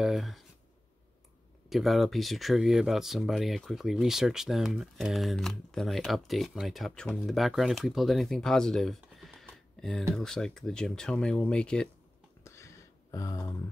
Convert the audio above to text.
Give out a piece of trivia about somebody, I quickly research them, and then I update my top 20 in the background if we pulled anything positive. And it looks like the Jim Thome will make it.